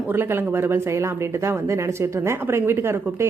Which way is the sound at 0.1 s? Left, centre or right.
Right.